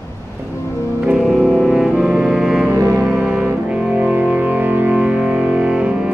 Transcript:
(no speech)